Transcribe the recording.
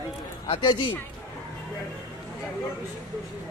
Atiya ji.